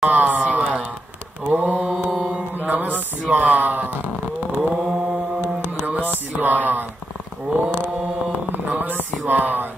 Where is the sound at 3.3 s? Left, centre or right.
Right.